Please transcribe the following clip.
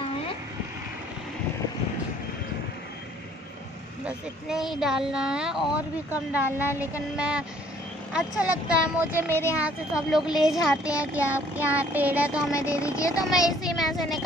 है। बस इतने ही डालना है, और भी कम डालना है, लेकिन मैं अच्छा लगता है मुझे, मेरे यहाँ से सब लोग ले जाते हैं कि आपके यहाँ पेड़ है तो हमें दे दीजिए, तो मैं इसी में से निकाल।